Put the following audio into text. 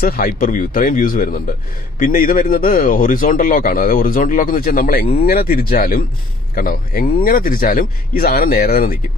Hyper view, ഇത്രയും views വരുന്നുണ്ട്. പിന്നെ ഇത് വരുന്നത് ഹൊറിസോണ്ടൽ ലോക്കാണ്. അതായത് ഹൊറിസോണ്ടൽ ലോക്ക് എന്ന് വെച്ചാൽ നമ്മൾ എങ്ങനെ തിരിച്ചാലും, കണ്ടോ, എങ്ങനെ തിരിച്ചാലും ഈ സാധനം നേരെ തന്നെ നിൽക്കും.